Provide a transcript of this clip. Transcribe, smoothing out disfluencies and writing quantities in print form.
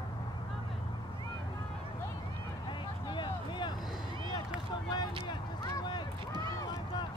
Hey, Mia, Mia, Mia, just away, Mia, just away. Two lines up.